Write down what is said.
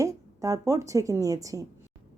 তারপর ছেঁকে নিয়েছি।